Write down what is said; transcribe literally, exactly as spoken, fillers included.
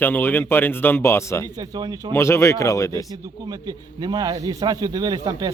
Тянули, він парень з Донбаса. Поліція цього нічого Може, не показує, викрали десь. Їхні документи немає, реєстрацію дивились, там.